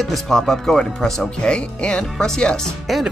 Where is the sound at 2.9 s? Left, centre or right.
Centre.